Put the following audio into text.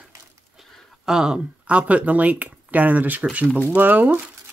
I'll put the link down in the description below.